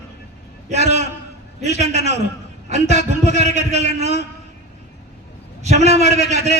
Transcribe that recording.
ಯಾರು ನೀಲ್ಕಂಠನವರು. ಅಂತ ಗುಂಪುಗಾರಿಕೆಗಳನ್ನು ಶಮನ ಮಾಡಬೇಕಾದ್ರೆ.